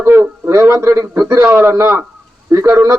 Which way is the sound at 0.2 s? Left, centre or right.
Right.